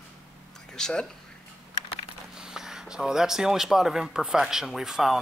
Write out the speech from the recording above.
Like I said. So that's the only spot of imperfection we've found.